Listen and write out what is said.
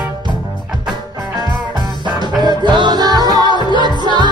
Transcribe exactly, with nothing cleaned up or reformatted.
We're gonna have a good time.